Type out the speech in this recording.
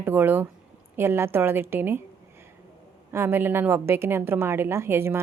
ಗಳು ಎಲ್ಲ ತೊಳೆದಿಟ್ಟೀನಿ. ಆಮೇಲೆ ನಾನು ಒಬ್ಬಾಕಿನೇ ಅಂತೂ ಮಾಡಿಲ್ಲ, ಯಜಮಾನ್.